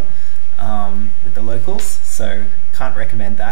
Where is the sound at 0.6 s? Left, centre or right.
Centre.